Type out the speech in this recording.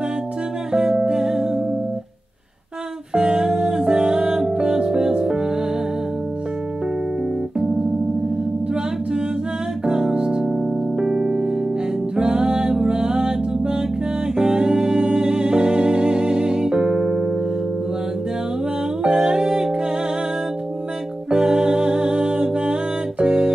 To Manhattan and fill the bus with friends. Drive to the coast and drive right back again. Wonder when wake up, make love.